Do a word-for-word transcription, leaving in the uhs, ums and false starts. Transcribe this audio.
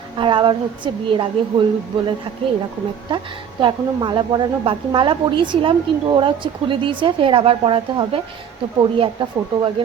আর আবার হচ্ছে বিয়ের আগে হলুদ বলে থাকে এরকম একটা। তো এখনও মালা পরানো বাকি, মালা পরিয়েছিলাম কিন্তু ওরা হচ্ছে খুলে দিয়েছে, ফের আবার পরাতে হবে। তো পরিয়ে একটা ফটো।